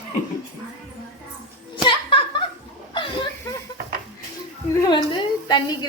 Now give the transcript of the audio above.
இது வந்து தண்ணி.